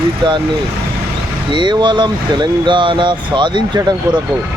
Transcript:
జీవితాన్ని కేవలం తెలంగాణ సాధించడం కొరకు.